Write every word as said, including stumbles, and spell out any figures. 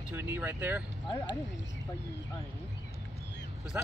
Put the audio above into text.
To a knee right there. I, I didn't mean to fight you on a knee. Was that?